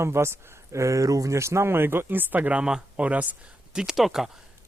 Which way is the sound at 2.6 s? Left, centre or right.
Centre.